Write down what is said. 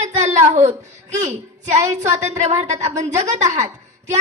चाललो आहोत की स्वातंत्र्य भारतात आपण जगत आहात.